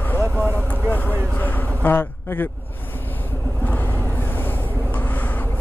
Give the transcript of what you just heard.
Well, that's fine. You guys wait a second. All right, thank you.